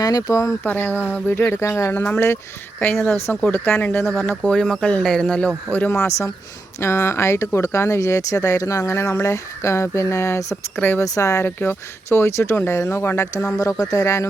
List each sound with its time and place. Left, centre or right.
0.0 s speech: left
0.6 s speech: left
1.5 s speech: left
1.9 s speech: left
2.9 s speech: centre
3.5 s speech: left
4.3 s a man's voice: centre
5.9 s speech: left
10.8 s speech: left
11.0 s speech: left
11.4 s speech: left
13.6 s speech: left